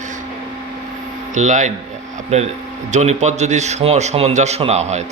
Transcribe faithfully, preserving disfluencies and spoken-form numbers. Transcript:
Line আপনার যোনিপথ যদি সামঞ্জস্য না হয়।